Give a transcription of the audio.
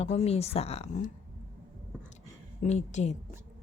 ก็มี3มี7